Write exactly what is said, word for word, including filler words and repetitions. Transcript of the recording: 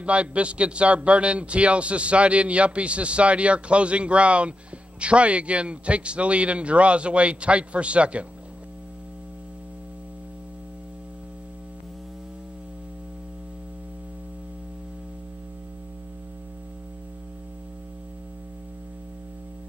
My Biscuits Are Burning, T L Society and Yuppie Society are closing ground. Try Again takes the lead and draws away tight for second.